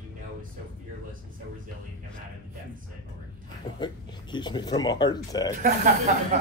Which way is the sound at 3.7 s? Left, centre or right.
Centre.